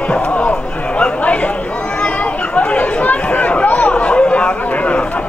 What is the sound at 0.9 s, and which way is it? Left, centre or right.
Chatter, left.